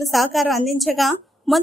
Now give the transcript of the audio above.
సహకారం అందించగా.